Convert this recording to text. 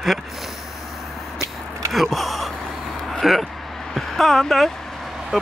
Fan där.